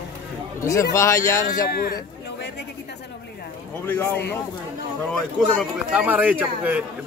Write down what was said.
Usted se faja ya, no se apure. Lo verde hay que quitárselo obligado. Obligado no, porque, pero escúchame porque está marecha, porque.